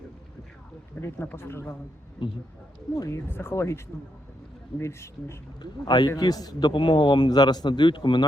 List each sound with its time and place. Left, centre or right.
1.0 s speech: left
2.9 s speech: left
3.2 s speech: left
4.8 s speech: left
5.6 s a man's voice: left
7.3 s a man's voice: left